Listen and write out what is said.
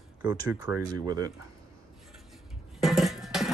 Go too crazy with it.